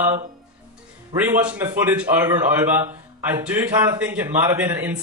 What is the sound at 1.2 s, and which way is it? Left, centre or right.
A man's voice, centre.